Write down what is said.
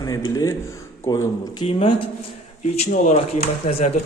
Mebeli qoyulmur. Qiymət ilkin olaraq qiymət nəzərdə.